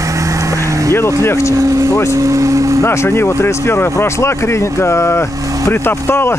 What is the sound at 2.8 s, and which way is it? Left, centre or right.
Speech, left.